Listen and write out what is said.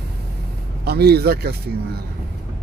A mi zakasnimo.